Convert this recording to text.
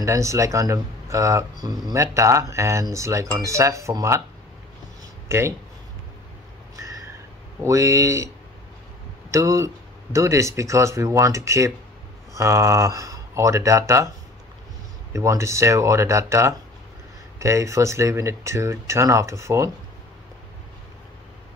And then select on the meta and select on save format. Okay, we do this because we want to keep all the data. We want to save all the data. Okay, firstly we need to turn off the phone.